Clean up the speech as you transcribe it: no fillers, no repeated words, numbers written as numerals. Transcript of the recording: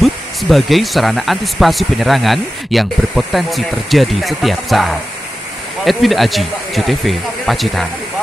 Sebagai sarana antisipasi penyerangan yang berpotensi terjadi setiap saat. Edwin Aji, JTV, Pacitan.